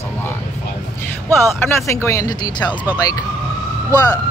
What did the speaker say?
A lot. Well, I'm not saying going into details, but like, what?